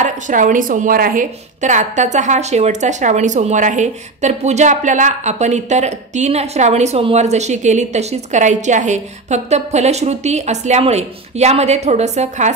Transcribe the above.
श्रावणी सोमवार आहे, तर आत्ताचा हा शेवटचा श्रावणी सोमवार आहे. तर पूजा आपल्याला आपण इतर 3 श्रावणी सोमवार जशी केली तशीच करायची आहे, फक्त फलश्रुती असल्यामुळे यामध्ये थोडंसं खास.